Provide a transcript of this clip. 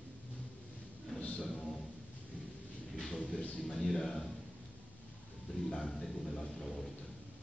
Possano risolversi in maniera brillante come l'altra volta.